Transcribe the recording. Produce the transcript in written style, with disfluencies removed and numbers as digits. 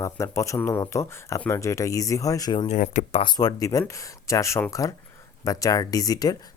আপনার পছন্দ মতো আপনার যেটা ইজি হয় সেই অনুযায়ী একটি পাসওয়ার্ড দিবেন, 4 সংখ্যার বা 4 ডিজিটের।